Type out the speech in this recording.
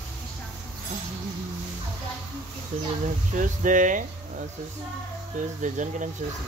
Tuesday. Tuesday, dyan ka ng Tuesday.